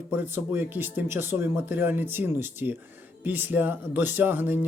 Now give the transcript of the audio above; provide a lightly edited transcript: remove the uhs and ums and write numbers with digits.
Перед собою якісь тимчасові матеріальні цінності після досягнення.